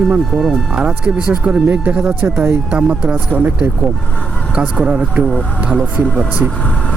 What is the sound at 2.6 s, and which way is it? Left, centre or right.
Speech, centre.